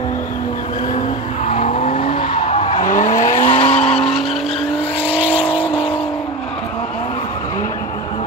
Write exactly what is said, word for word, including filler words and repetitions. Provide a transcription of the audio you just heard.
(no speech)